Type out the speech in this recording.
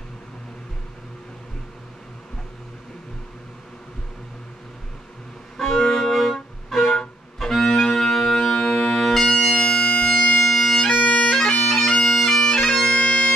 (no speech)